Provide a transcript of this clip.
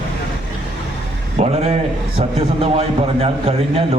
വളരെ സത്യസന്ധമായി പറഞ്ഞാൽ കഴിഞ്ഞ